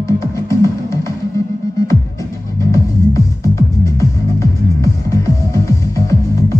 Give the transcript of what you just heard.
(no speech)